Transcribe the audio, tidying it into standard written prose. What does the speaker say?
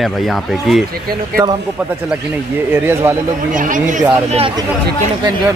है भाई यहाँ पे, कि तब हमको पता चला कि नहीं ये एरियाज वाले लोग भी यहीं पे आ रहे लेने के लिए। चिकन उकन जो।